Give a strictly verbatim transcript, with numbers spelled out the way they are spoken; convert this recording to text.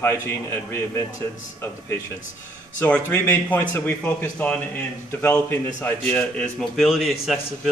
Hygiene and readmittance of the patients. So our three main points that we focused on in developing this idea is mobility, accessibility,